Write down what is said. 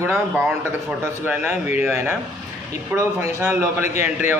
కూడా బాగుంటుంది, ఫొటోస్ అయినా వీడియో అయినా. ఇప్పుడు ఫంక్షన్ హాల్ లోపలికి ఎంట్రీ.